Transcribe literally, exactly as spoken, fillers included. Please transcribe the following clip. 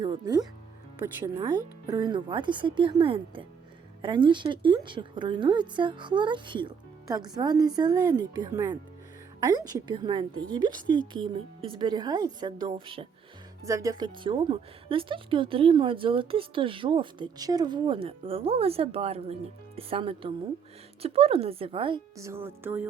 У них починають руйнуватися пігменти. Раніше інших руйнується хлорофіл, так званий зелений пігмент, а інші пігменти є більш стійкими і зберігаються довше. Завдяки цьому листочки отримують золотисто-жовте, червоне, лилове забарвлення, і саме тому цю пору називають золотою.